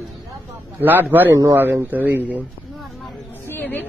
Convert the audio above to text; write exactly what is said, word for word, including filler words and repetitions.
લાટ ભારી ન આવે એમ તો વહી જાય.